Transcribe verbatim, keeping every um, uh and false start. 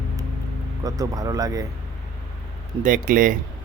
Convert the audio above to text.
কত ভালো লাগে দেখলে।